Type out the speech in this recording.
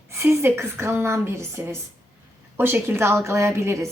Siz de kıskanılan birisiniz. O şekilde algılayabiliriz.